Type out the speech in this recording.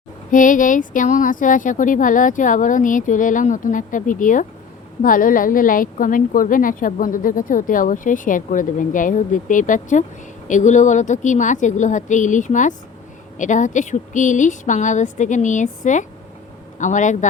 Hey guys, কেমন আছো? আশা করি ভালো আছো। আবারও নিয়ে চলে এলাম নতুন একটা ভিডিও। ভালো লাগলে লাইক কমেন্ট করবেন আর সব বন্ধুদের কাছে অতি অবশ্যই শেয়ার করে দেবেন। যাই হোক, দেখতেই পাচ্ছ এগুলো বলো তো কী মাছ? এগুলো হচ্ছে ইলিশ মাছ। এটা হচ্ছে শুটকি ইলিশ, বাংলাদেশ থেকে নিয়ে এসছে আমার এক।